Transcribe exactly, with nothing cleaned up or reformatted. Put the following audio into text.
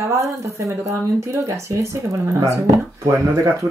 Entonces me tocaba a mí un tiro que ha sido ese, que por lo menos ha sido bueno. Pues no te capturas.